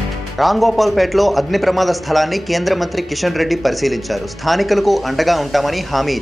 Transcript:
రాంగోపాల్పేటలో అగ్ని ప్రమాద స్థలాన్ని కేంద్ర మంత్రి కిషన్ రెడ్డి పరిశీలించారు. స్థానికులకు అండగా ఉంటామని హామీ.